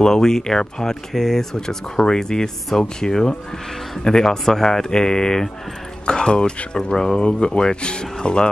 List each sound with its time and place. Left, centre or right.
0.0 s speech: centre
6.9 s speech: centre
7.2 s speech: left